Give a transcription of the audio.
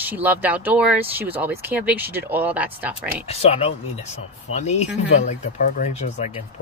She loved outdoors. She was always camping. She did all that stuff, right? So I don't mean to sound funny, but like the park ranger is like in